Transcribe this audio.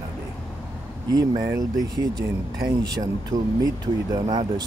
Emailed his intention to meet with another.